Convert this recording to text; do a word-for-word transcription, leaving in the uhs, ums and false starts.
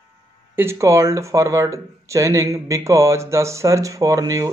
Is called forward chaining because the search for new.